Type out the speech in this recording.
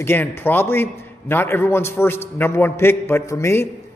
Again, probably not everyone's first number one pick, but for me,